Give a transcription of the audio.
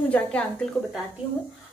जाके अंकल को बताती हूँ।